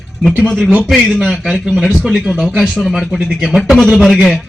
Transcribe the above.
ಮುಖ್ಯಮಂತ್ರಿಗಳು ಒಪ್ಪಿ ಇದನ್ನ ಕಾರ್ಯಕ್ರಮ ನಡೆಸ್ಕೊಳ್ಳಿಕ್ಕೆ ಒಂದು ಅವಕಾಶವನ್ನು ಮಾಡಿಕೊಟ್ಟಿದ್ದಕ್ಕೆ ಮೊಟ್ಟ ಮೊದಲ ಬಾರಿಗೆ.